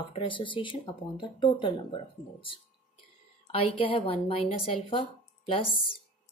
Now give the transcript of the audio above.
After association upon the total number of moles. I क्या है? 1 minus alpha plus.